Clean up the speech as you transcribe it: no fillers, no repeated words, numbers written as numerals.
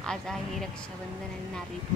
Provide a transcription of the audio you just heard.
आज आहे रक्षाबंधन आणि नारळी.